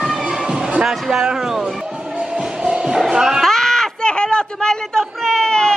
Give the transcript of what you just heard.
Now she got her own. Ah, say hello to my little friend.